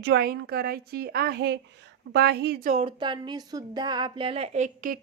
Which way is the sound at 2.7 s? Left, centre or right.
Centre.